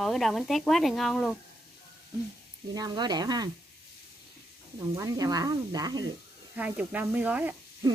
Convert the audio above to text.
Cái đòn bánh tét quá trời ngon luôn. Việt Nam gói đẹp ha. Đòn bánh chà bá đã hay gì. 20 năm mới gói á.